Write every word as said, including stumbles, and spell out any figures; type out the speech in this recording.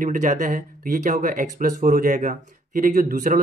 ज़्यादा है, तो ये क्या होगा, x plus four हो जाएगा। फिर एक जो दूसरा वाला।